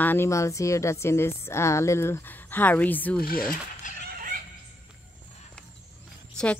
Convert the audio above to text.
Animals here that's in this little Harry Zoo here. Check.